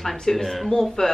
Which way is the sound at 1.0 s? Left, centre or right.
Left.